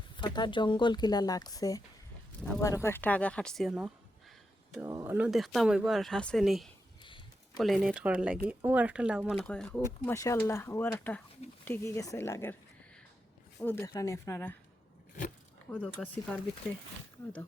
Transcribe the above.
পাতার জঙ্গল কিলা লাগছে। আবার কয়েকটা আগা কাটছি ন, তো অন্য দেখতাম হইব আর আছে নি পলিনেট করার লাগি। ও আর একটা লাউ মনে হয়, ও মাশাআল্লাহ, ও আর একটা ঠিকই গেছে লাগের। ও দেখলানি আপনারা, ও দোকা সিফার ভিতরে ও।